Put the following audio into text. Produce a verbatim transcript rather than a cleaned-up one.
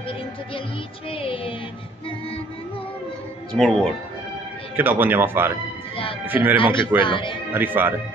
Labirinto di Alice e... Na, na, na, na. Small World, che dopo andiamo a fare. Esatto. E filmeremo A anche quello, rifare. A rifare.